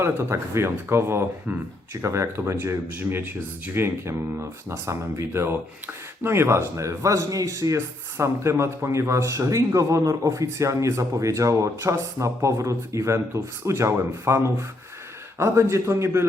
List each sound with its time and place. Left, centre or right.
0.0 s speech: right
3.0 s speech: right
3.8 s speech: right